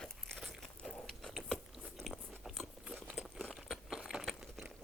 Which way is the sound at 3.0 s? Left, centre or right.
Centre.